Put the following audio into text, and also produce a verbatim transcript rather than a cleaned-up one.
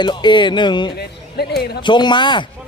เอหนึ่ง เล่นเองนะครับ ชงมา